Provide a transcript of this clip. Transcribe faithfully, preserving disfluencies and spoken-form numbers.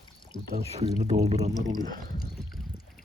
Buradan suyunu dolduranlar oluyor.